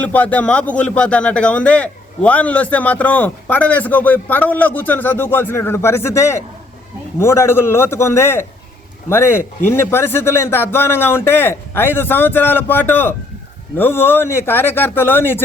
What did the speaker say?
కూలిపోద్ది, మాపు కూలిపోద్ది అన్నట్టుగా ఉంది. వానలు వస్తే మాత్రం పడవేసుకోపోయి పడవల్లో కూర్చొని చదువుకోవాల్సినటువంటి పరిస్థితి. 3 అడుగుల లోతుకుంది. మరి ఇన్ని పరిస్థితులు ఇంత అధ్వానంగా ఉంటే 5 సంవత్సరాల పాటు నువ్వు, నీ కార్యకర్తలు, నీ